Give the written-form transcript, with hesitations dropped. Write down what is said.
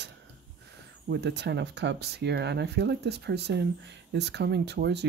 With the Ten of Cups here. And I feel like this person is coming towards you.